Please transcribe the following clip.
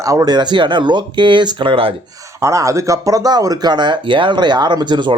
அவருடைய ரசிகரான லோகேஷ் கனகராஜ். ஆனால் அதுக்கப்புறம் தான் அவருக்கான 7.5 ஆரம்பிச்சுன்னு சொல்லலாம்.